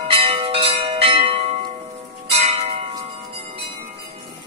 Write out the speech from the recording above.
(no speech)